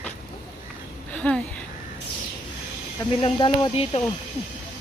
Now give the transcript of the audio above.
Ay. Kami lang dalawa dito, oh.